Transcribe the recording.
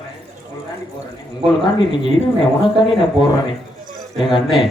உங்களுக்காண்டி நீங்க இருங்க, உனக்காண்டி நான் போடுறேனே. எங்க அண்ணே.